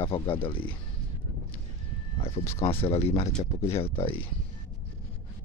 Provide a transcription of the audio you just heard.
Afogado ali. Aí foi buscar uma cela ali, mas daqui a pouco ele já tá aí.